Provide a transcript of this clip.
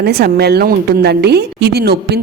అనే సమ్మేళనం ఉంటుందండి. ఇది నొప్పిని